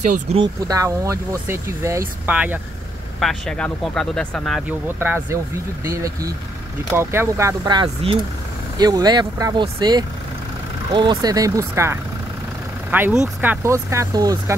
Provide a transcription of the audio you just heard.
Seus grupos, da onde você tiver, espalha para chegar no comprador dessa nave. Eu vou trazer o vídeo dele aqui de qualquer lugar do Brasil. Eu levo para você ou você vem buscar. Hilux 1414,